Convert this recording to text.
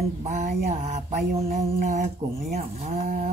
ပႃႇယႃႇ ပႃႇယုၼင်ႇၼႃႇ ၵုင်ႇယမႃႇ